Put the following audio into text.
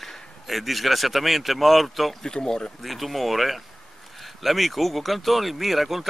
È disgraziatamente morto di tumore. L'amico Ugo Cantoni mi raccontava.